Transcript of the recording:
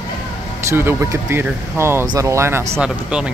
To the Wicked Theater. Oh, is that a line outside of the building?